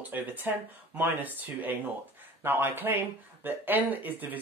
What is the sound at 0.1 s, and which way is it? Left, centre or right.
Speech, right.